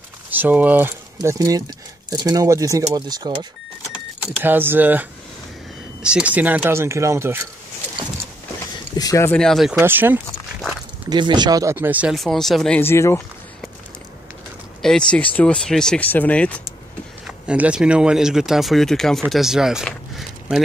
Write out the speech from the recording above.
So let me know what you think about this car. It has 69,000 kilometers. If you have any other question, give me a shout at my cell phone 780-862-3678 and let me know when is a good time for you to come for test drive. My